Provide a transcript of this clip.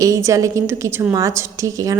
এই জালে কিন্তু কিছু মাছ ঠিক এখানে।